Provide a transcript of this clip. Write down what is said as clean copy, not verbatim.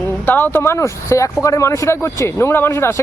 তারাও তো মানুষ, সে এক প্রকারের মানুষেরাই করছে, নোংরা মানুষেরা।